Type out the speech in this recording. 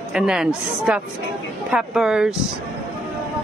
And then stuffed peppers.